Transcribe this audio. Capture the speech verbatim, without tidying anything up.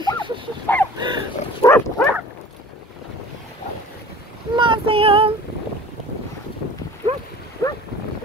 Come on, Sam.